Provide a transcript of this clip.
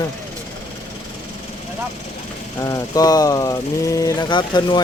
ก็มีนะครับทนวย